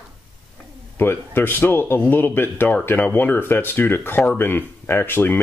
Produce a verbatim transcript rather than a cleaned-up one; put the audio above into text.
But they're still a little bit dark, and I wonder if that's due to carbon actually.